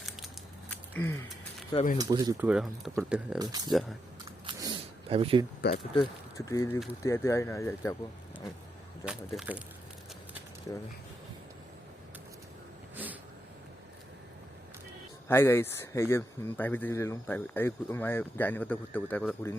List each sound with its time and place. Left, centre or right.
0.7 s a sound: centre
1.7 s speech: left
2.0 s speech: centre
3.3 s speech: centre
4.3 s a sound: centre
5.9 s speech: centre
9.0 s speech: centre
13.0 s cat: centre
15.3 s speech: centre